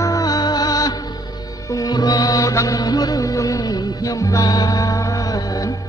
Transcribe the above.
គង់រដឹងរឿងខ្ញុំដែរ។